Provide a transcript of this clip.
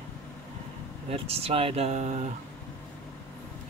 Let's try the